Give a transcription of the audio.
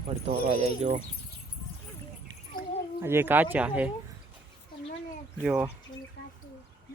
તોડવા જાય. જો, આજે કાચા હે જો.